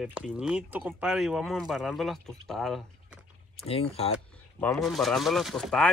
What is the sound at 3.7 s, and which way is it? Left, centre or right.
Speech, left.